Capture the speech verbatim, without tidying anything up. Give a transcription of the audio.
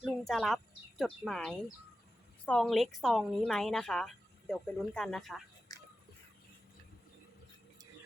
ลุงจะรับจดหมาย ซองเล็กซองนี้ไหมนะคะ เดี๋ยวไปลุ้นกันนะคะ